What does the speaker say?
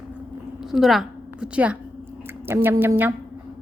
순돌아, 부추야. 냠냠냠냠.